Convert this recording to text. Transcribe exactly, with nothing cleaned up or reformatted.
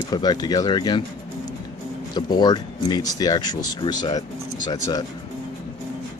Put back together again, the board meets the actual screw side, side set.